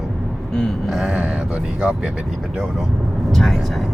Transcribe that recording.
อืม ตัวนี้ก็เปลี่ยนเป็น e-pedal เนอะ ใช่ใช่